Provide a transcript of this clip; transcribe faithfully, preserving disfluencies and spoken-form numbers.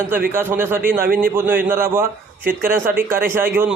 विकास होण्यासाठी नाविन्यपूर्ण योजना राबवा. शेतकऱ्यांसाठी कार्यशाळा घेऊन.